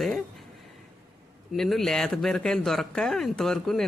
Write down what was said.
నేను లేత బీరకాయలు దొరక్క ఇంతవరకు నేను.